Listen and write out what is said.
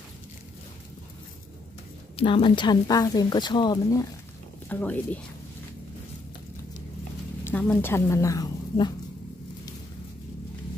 น้ำอัญชันป้าเซมก็ชอบมันเนี่ยอร่อยดี น้ำอัญชันมะนาวนะ